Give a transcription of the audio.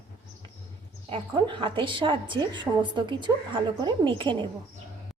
এখন হাতের সাহায্যে সমস্ত কিছু ভালো করে মেখে নেব।